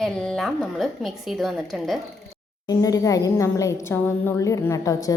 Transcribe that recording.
എല്ലാം നമ്മൾ മിക്സ് ചെയ്ത് വന്നിട്ടുണ്ട്. പിന്നൊരു കാര്യം, നമ്മൾ ചുവന്നുള്ളി ഇടണം കേട്ടോ.